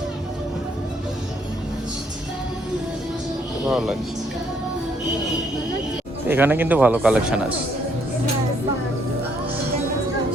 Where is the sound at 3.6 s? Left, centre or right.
Centre.